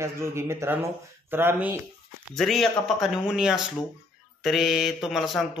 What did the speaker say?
जोगी मित्रांनो, तर आम्ही जरी एका पकाने उनी असलो तरी तुम्हाला सांगतो.